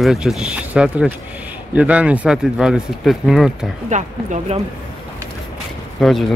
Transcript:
Već ćeš sad reći 11 sati i 25 minuta. Da, dobro. Dođe do